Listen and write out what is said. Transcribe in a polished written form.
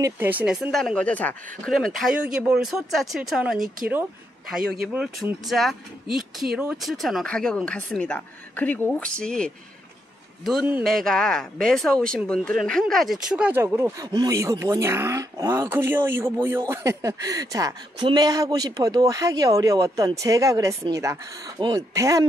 대신에 쓴다는 거죠. 자, 그러면 다육이볼 소자 7,000원 2kg, 다육이볼 중자 2kg 7,000원, 가격은 같습니다. 그리고 혹시 눈매가 매서우신 분들은 한 가지 추가적으로, 어머 이거 뭐냐, 아 그래요, 이거 뭐요. 자, 구매하고 싶어도 하기 어려웠던 제가 그랬습니다.